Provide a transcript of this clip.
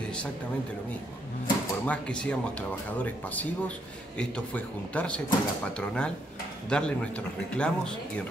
Exactamente lo mismo. Por más que seamos trabajadores pasivos, esto fue juntarse con la patronal, darle nuestros reclamos y en